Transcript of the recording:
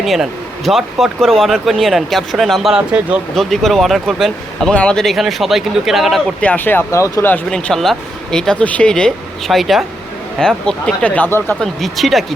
নিয়ে নেন, ঝটপট করে অর্ডার করে নিয়ে নেন। ক্যাপশনে নাম্বার আছে, জলদি করে অর্ডার করবেন। এবং আমাদের এখানে সবাই কিন্তু কেনাকাটা করতে আসে, আপনারাও চলে আসবেন ইনশাল্লাহ। এইটা তো সেই রে শাড়িটা, হ্যাঁ, প্রত্যেকটা গাদোয়াল কাতান দিচ্ছিটা কি?